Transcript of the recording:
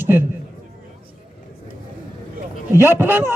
Yapılan